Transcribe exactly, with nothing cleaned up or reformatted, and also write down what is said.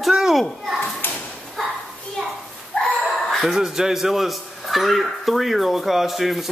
Two. This is Jayzilla's three three-year-old costume. It's